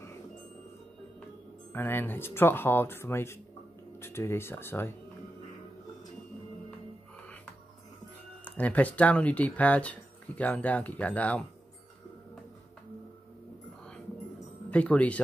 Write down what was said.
And then it's quite hard for me to do this, I say. And then press down on your D-pad, keep going down, keep going down. Pick all these